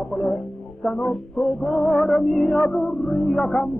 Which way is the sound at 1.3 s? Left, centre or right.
Centre.